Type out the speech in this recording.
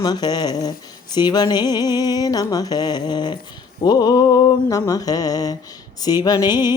நமக சிவனே நமக. ஓம் நமக சிவனே.